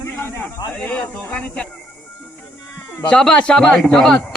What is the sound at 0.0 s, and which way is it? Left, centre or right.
Snake, left.